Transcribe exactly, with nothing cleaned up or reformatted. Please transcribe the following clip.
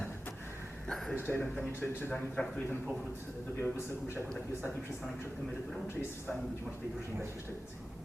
To jeszcze jedno pytanie, czy, czy Dani traktuje ten powrót do Białegostoku już jako taki ostatni przystanek przed emeryturą, czy jest w stanie być może tej drużynie dać jeszcze więcej?